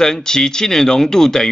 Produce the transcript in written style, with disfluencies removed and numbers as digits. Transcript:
其氢的浓度等于。